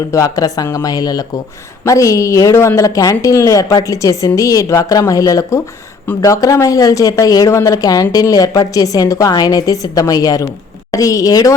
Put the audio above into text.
డ్వాక్రా సంఘ మహిళలకు. మరి 700 క్యాంటీన్లు ఏర్పాట్లు చేసింది ఈ డ్వాక్రా మహిళలకు. డ్వాక్రా మహిళల చేత 700 క్యాంటీన్లు ఏర్పాటు చేసేందుకు ఆయనైతే సిద్ధమయ్యారు. మరి 700